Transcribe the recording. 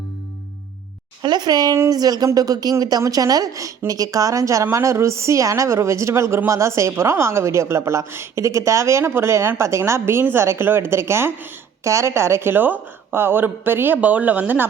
Hello friends, welcome to cooking with Ammu channel. இன்றைக்கி காரஞ்சாரமான ருசியான ஒரு வெஜிடபிள் குருமா தான் செய்ய போகிறோம். வாங்க வீடியோக்குள்ளே போகலாம். இதுக்கு தேவையான பொருள் என்னென்னு பார்த்தீங்கன்னா, பீன்ஸ் அரை கிலோ எடுத்திருக்கேன், கேரட் அரை கிலோ. ஒரு பெரிய பவுலில் வந்து நான்